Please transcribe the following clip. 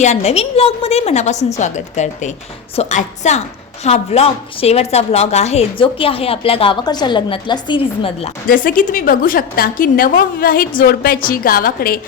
या नवीन व्लॉगमध्ये मनापासून स्वागत करते. सो आजचा हा व्लॉग शेवटचा व्लॉग आहे, जो की आहे आपल्या गावाकडच्या लग्नातला सिरीजमधला. जसं की तुम्ही बघू शकता की नवविवाहित जोडप्याची गावाकडे.